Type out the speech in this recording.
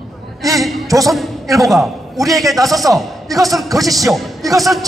이 조선일보가 우리에게 나서서 이것은 거짓이요, 이것은.